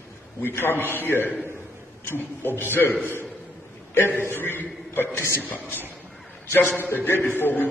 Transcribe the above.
We come here to observe every participant. Just a day before we